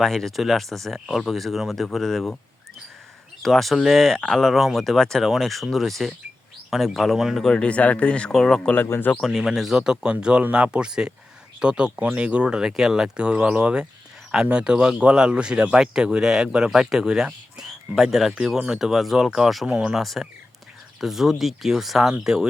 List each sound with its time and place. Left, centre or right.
0.0 s speech: centre
3.4 s speech: centre
7.5 s speech: left
8.3 s speech: centre
8.9 s speech: left
9.2 s speech: centre
13.1 s speech: right; by 19.6 s centre
19.6 s speech: centre
20.0 s speech: centre